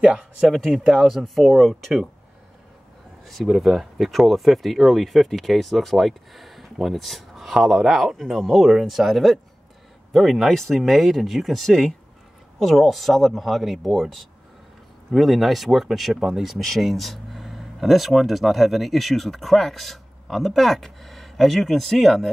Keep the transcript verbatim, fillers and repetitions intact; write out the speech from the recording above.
Yeah, seventeen thousand four hundred two. See what a Victrola fifty, early fifty case looks like when it's hollowed out, no motor inside of it. Very nicely made, and you can see those are all solid mahogany boards. Really nice workmanship on these machines. And this one does not have any issues with cracks on the back. As you can see on this,